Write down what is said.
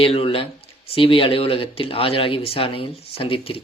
உள்ள சிபிஐ அலுவலகத்தில் ஆஜராகி விசாரணையில் சந்தித்திருக்கிறார்.